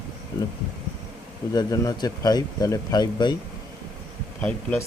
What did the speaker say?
তাহলে পূজার জন্য হচ্ছে 5, তাহলে 5 by 5 plus.